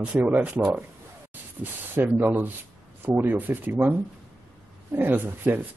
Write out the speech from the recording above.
And see what that's like. It's $7.40 or 51. And as I said, it's